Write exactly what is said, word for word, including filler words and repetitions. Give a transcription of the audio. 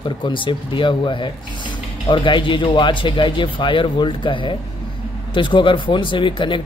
पर कॉन्सेप्ट दिया हुआ है। और गाइज ये जो वॉच है गाइज ये फायर वोल्ट का है, तो इसको अगर फ़ोन से भी कनेक्ट।